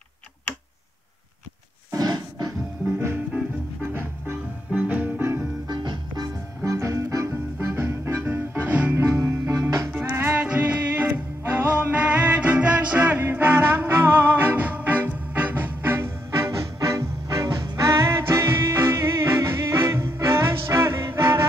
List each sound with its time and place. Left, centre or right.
1.9 s a sound: right
3.8 s music: right
5.7 s music: right
6.6 s music: right
8.9 s music: right
10.0 s music: right
10.4 s music: centre